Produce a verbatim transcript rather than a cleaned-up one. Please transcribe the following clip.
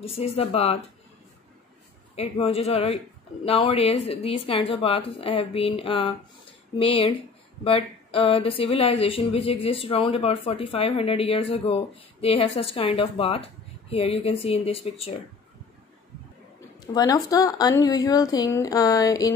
This is the bath at Mohenjo-daro. Nowadays, these kinds of baths have been uh, made, but uh, the civilization which exists around about forty-five hundred years ago, they have such kind of bath. Here you can see in this picture. One of the unusual thing uh, in